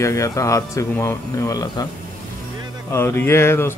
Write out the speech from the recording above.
गया था, हाथ से घुमाने वाला था। और ये है दोस्तों।